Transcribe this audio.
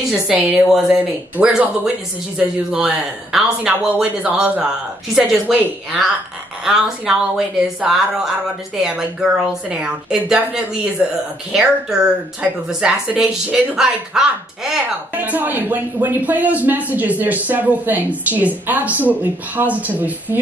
She's just saying it wasn't me. Where's all the witnesses she said she was going to have? I don't see not one witness on her side. She said just wait. I don't see not one witness, so I don't understand. Like, girl, sit down. It definitely is a character type of assassination. Like, god damn. I tell you, when you play those messages, there's several things. She is absolutely positively